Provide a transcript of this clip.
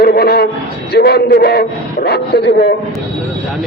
করবো না, জীবন দিব, রক্ত দিব।